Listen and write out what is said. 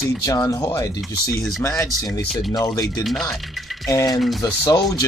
See John Hoy? Did you see His Majesty? And they said, no, they did not. And the soldiers